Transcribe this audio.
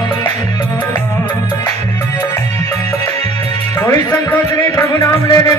कोई संकोच नहीं प्रभु नाम लेने।